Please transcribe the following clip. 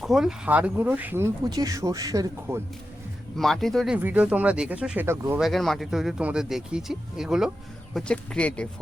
খোল, হাড়গুঁড়ো, শিংকুচি, সর্ষের খোল। মাটি তৈরির ভিডিও তোমরা দেখেছো, সেটা গ্রো ব্যাগের মাটি তৈরি তোমাদের দেখিয়েছি। এগুলো হচ্ছে ক্রেটে।